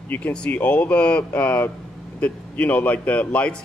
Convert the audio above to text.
You can see all of the lights.